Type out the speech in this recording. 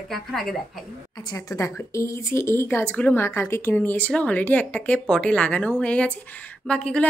এখন আগে দেখাই। আচ্ছা, তো দেখো এই যে এই গাছগুলো মা কালকে কিনে নিয়ে এসেছিলো, অলরেডি একটাকে পটে লাগানোও হয়ে গেছে, বাকিগুলো।